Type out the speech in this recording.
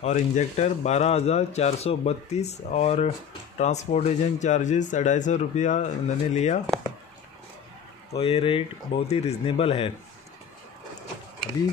और इंजेक्टर 12,432 और transportation charges 250 रुपया उन्होंने लिया। तो ये रेट बहुत ही रिजनेबल है। अभी।